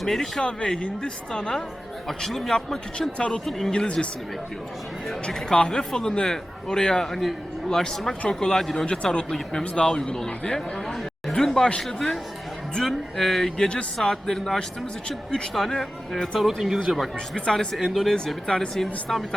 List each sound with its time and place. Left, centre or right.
0.0 s a man's voice: centre
0.4 s speech: left
2.0 s a man's voice: centre
3.2 s speech: left
5.5 s a man's voice: centre
13.7 s speech: left
14.1 s a man's voice: centre
16.1 s a man's voice: centre
16.4 s speech: centre
17.3 s speech: centre
17.7 s a man's voice: centre